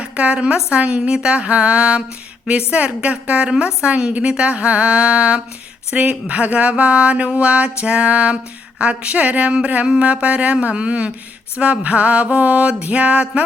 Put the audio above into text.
కర్మ సంజ్ఞితః విసర్గ కర్మ సంజ్ఞితః. శ్రీ భగవానువాచ. అక్షరం బ్రహ్మ పరమం స్వభావోధ్యాత్మ.